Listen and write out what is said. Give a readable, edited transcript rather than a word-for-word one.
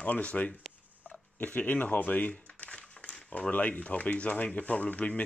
Honestly, if you're in a hobby or related hobbies, I think you're probably